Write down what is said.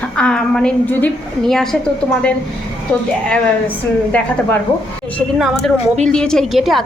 মানে যদি নিয়ে আসে তো তোমাদের তো দেখাতে পারবো। সেদিন না আমাদের মোবিল দিয়েছে এই গেটে।